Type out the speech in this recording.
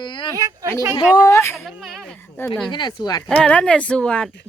อันนี้ โอ้ย นั่นน่ะ อันนี้ท่านสวด เออ ท่านได้สวด